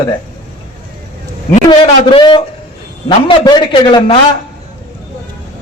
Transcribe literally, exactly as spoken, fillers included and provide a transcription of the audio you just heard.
ನೀವೇನಾದ್ರೂ ನಮ್ಮ ಬೇಡಿಕೆಗಳನ್ನ.